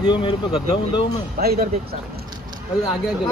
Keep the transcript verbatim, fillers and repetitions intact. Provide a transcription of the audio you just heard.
मेरे पे गद्दा उंदा हूँ मैं। भाई इधर देख सामने, भाई आगे आगे।